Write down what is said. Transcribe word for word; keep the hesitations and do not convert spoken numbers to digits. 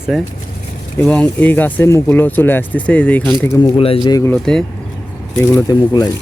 এবং এই গাছে মুকুলও চলে আসতেছে, এই যে এখান থেকে মুকুল আসবে, এগুলোতে এগুলোতে মুকুল আসবে।